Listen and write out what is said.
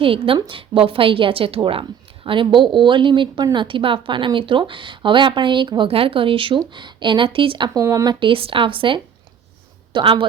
એકદમ બફાઈ ગયા છે થોડા, અને બહુ ઓવર લિમિટ પણ નથી બાફવાના મિત્રો. હવે આપણે એક વઘાર કરીશું, એનાથી જ આ પૌવામાં ટેસ્ટ આવશે. તો આ.